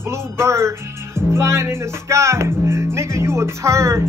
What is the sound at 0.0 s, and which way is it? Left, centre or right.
Speech, right.